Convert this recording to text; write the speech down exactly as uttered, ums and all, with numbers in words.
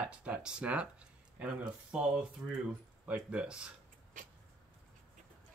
That snap, and I'm gonna follow through like this.